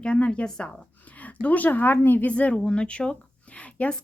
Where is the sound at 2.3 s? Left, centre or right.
Left.